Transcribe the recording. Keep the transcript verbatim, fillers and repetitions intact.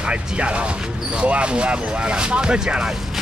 来，食来，无啊无啊无啊来，欲食来。